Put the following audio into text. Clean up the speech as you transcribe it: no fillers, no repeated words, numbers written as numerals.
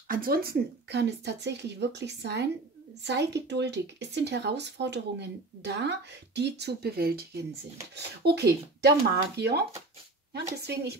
Ansonsten kann es tatsächlich wirklich sein, sei geduldig. Es sind Herausforderungen da, die zu bewältigen sind. Okay, der Magier. Ja, deswegen, ich